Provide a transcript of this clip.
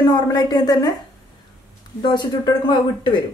നോർമലായിട്ട് തന്നെ ദോശ ചുട്ടെടുക്കുമ്പോൾ അത് വിട്ട് വരും.